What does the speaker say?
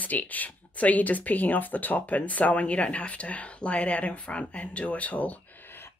Stitch. So you're just picking off the top and sewing. You don't have to lay it out in front and do it all.